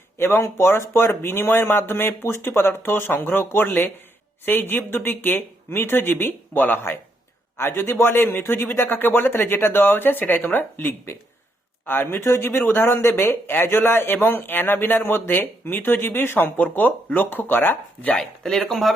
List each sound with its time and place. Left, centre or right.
0.2 s speech: left
12.2 s speech: left
18.1 s speech: centre